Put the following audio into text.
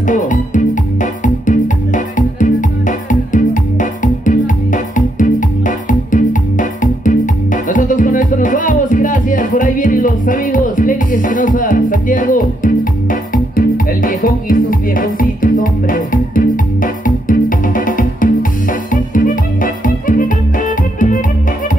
Nosotros con esto nos vamos, gracias. Por ahí vienen los amigos Lenin Espinosa, Santiago, el viejón y sus viejoncitos, hombre.